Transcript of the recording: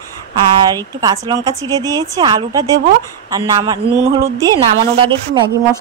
আর একটু কাঁচা লঙ্কা চিড়ে দিয়েছি, আলুটা দেবো। আর নুন হলুদ দিয়ে নামানোর আগে একটু ম্যাগি মশলা।